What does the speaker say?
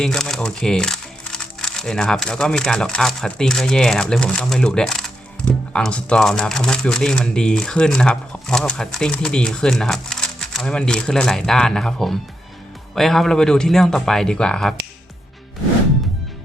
ก็ไม่โอเค เลยนะครับ แล้วก็มีการ lock up cutting ก็แย่นะครับ เลยผมต้องไป lube ด้วย อังสตรอมนะครับทำให้ feeling มันดีขึ้นนะครับพร้อมกับ cutting ที่ดีขึ้นนะครับทำให้มันดีขึ้นหลาย ๆ ด้านนะครับผม โอเคครับ เราไปดูที่เรื่องต่อไปดีกว่าครับ